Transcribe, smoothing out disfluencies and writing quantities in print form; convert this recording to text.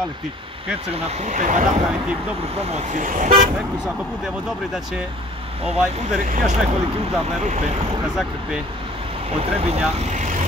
Hercegovina putevima, napraviti im dobru promociju. Rekli su ako budemo dobri da će udariti još nekolike udarne rupe da zakrpe od Trebinja.